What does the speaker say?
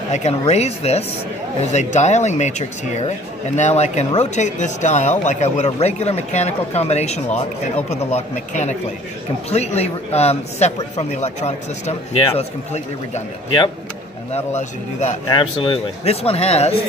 I can raise this. There's a dialing matrix here, and now I can rotate this dial like I would a regular mechanical combination lock and open the lock mechanically. Completely separate from the electronic system, so it's completely redundant. Yep. And that allows you to do that. Absolutely. This one has